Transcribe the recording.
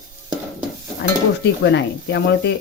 आणि पौष्टिक पण आहे, त्यामुळे ते.